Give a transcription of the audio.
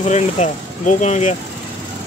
Friend था वो कहाँ गया?